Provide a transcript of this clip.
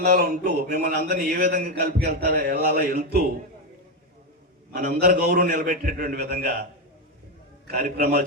ఉంటూ మిమ్మల్ని అందరినీ ఏ విధంగా కలిపికెళ్తారో వెళ్ళాలో వెళ్తూ మనందరి గౌరవం నిలబెట్టేటువంటి విధంగా కార్యక్రమాలు.